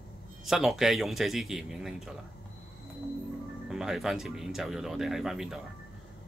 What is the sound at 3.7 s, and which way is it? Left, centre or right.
Speech, centre.